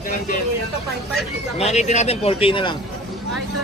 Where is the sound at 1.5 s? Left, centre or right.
Left.